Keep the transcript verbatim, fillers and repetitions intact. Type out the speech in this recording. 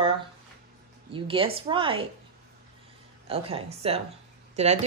You guessed right. Okay, so did I do